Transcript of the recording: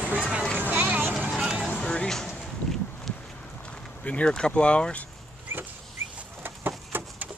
30. Been here a couple hours.